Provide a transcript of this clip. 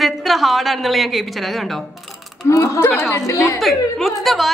എത്ര ഹാർഡാണെന്നുള്ളത് ഞാൻ കേൾപ്പിച്ചത്. അത് കണ്ടോ, മുത്ത്. മുത്ത്.